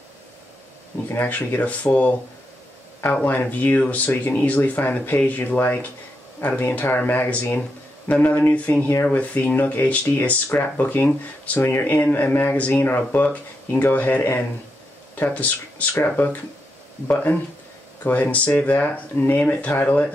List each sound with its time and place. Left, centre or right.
1.0 s speech: left
3.0 s speech: left
4.1 s speech: left
17.1 s speech: left